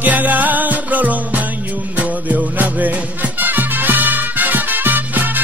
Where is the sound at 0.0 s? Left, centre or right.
Right.